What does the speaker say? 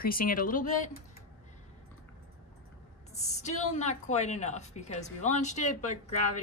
Increasing it a little bit. Still not quite enough because we launched it, but gravity.